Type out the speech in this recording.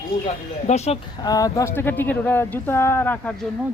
দর্শক, 10 টাকা টিকিট, ওরা জুতা রাখার জন্য।